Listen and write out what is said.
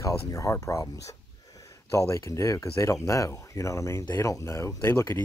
Causing your heart problems. It's all they can do because they don't know. You know what I mean? They don't know. They look at